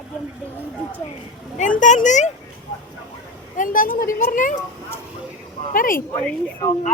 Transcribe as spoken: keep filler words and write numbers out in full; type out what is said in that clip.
എന്താന്ന് എന്താന്ന് മുടി പറഞ്ഞേ, പറയ്.